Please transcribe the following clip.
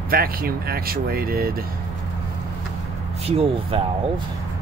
Vacuum actuated fuel valve.